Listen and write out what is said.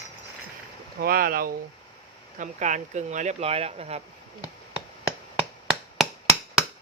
เพราะว่าเรา ทำการกลึงมาเรียบร้อยแล้วนะครับ